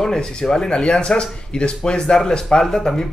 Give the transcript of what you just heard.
Y se valen alianzas y después dar la espalda también.